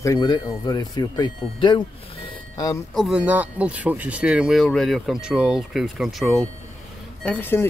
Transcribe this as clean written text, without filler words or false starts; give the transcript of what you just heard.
Thing with it, or very few people do. Other than that, multifunction steering wheel, radio controls, cruise control, everything that